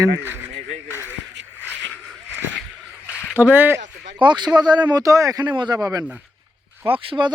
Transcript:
তবে কক্সবাজারের মতো এখানে মজা পাবেন না। কক্সবাজার।